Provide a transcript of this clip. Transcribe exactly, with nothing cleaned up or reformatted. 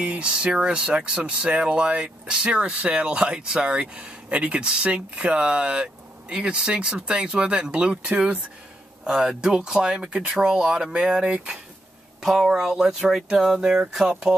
Sirius X M satellite, Sirius satellite, sorry, and you can sync, uh, you can sync some things with it, and Bluetooth, uh, dual climate control, automatic, power outlets right down there, cup holder.